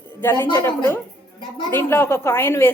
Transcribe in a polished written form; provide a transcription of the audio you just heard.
జల్లించేటప్పుడు దీంట్లో ఒక కాయిన్.